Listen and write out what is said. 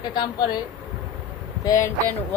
কাম পারে, fan tan.